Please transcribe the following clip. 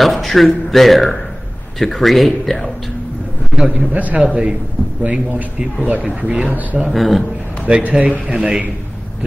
Truth there to create doubt. You know, that's how they brainwash people, like in Korea and stuff. They take and they